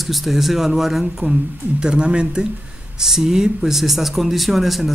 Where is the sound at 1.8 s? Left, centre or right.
Centre.